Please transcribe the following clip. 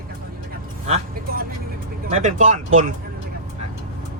ฮะ เป็นก้อนไม่ ไม่เป็นก้อนปน